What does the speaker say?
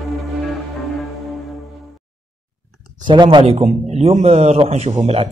السلام عليكم. اليوم نروح نشوفوا ملعب.